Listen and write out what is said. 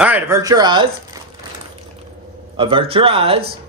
All right, avert your eyes. Avert your eyes.